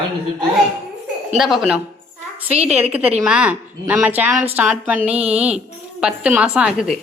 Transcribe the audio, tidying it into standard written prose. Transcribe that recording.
இந்த பாப்பனோ ஸ்வீட் எதுக்கு தெரியுமா? நம்ம சேனல் ஸ்டார்ட் பண்ணி 10 மாதம் ஆகுது.